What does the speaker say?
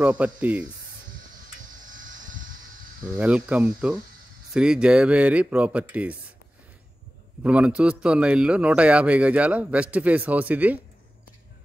Properties. Welcome to Shri Jayabheri properties. ఇప్పుడు మనం చూస్తున్న ఇల్లు 150 గజాల west face house ఇది.